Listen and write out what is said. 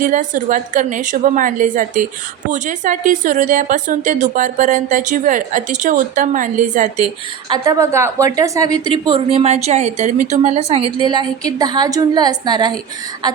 सुरुवात करणे शुभ मानले जाते. पूजेसाठी सूर्योदयापासून ते दुपारपर्यंतची वेळ अतिशय उत्तम मानली जाते. आता बघा, वटसावित्री पौर्णिमा जी आहे तर मी तुम्हाला सांगितलेलं आहे की 10 जूनला असणार आहे.